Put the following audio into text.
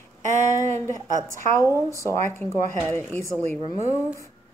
And a towel so I can go ahead and easily remove.